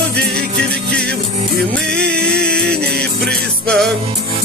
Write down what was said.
Віки віків і нині, і присно.